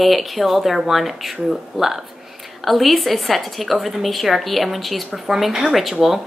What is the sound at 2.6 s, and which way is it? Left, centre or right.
Speech, centre.